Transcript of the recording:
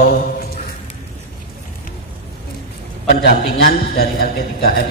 Pendampingan dari LP3M.